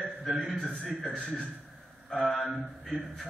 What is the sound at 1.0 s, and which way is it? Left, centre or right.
Speech, centre.